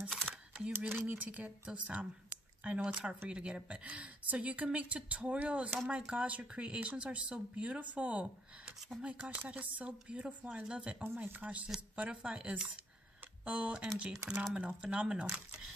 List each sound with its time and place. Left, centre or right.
0.1 s single-lens reflex camera: centre
0.8 s speech: right
2.9 s speech: centre
9.5 s speech: right